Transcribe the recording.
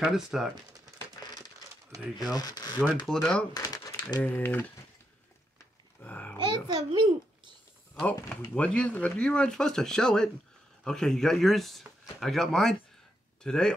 Kind of stuck. There you go. Go ahead and pull it out. And it's a mink. Oh, what you weren't supposed to show it. Okay, you got yours. I got mine. Today.